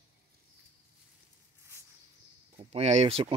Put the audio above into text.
Acompanha aí, se eu